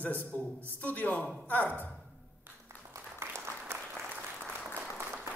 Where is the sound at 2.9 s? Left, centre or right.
Right.